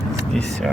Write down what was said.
С 10.